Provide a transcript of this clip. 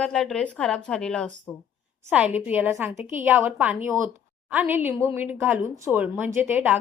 Dress खराब झालेला असतो. सायली प्रियाला सांगते की यावर पाणी ओत आणि लिंबू मीठ घालून चोळ, म्हणजे ते डाग.